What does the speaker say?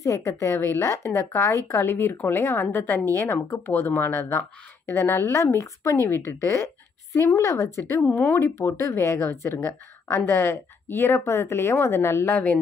சேர்க்க தேவையில்லை. இந்த காய் கழுவி இருக்கும் இல்லையா, அந்த தண்ணியே நமக்கு போதுமானது தான். இதை நல்லா மிக்ஸ் பண்ணி விட்டுட்டு சிம்மில் வச்சுட்டு மூடி போட்டு வேக வச்சுருங்க. அந்த ஈரப்பதத்துலேயும் அது நல்லா.